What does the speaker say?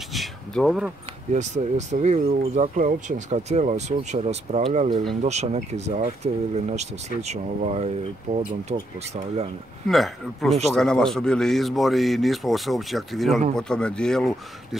Dobro, jeste vi, dakle, općinska tijela su uopće raspravljali ili im došao neki zahtjev ili nešto slično povodom tog postavljanja? Ne, plus toga nama su bili izbori i nismo se uopće aktivirali po tome dijelu.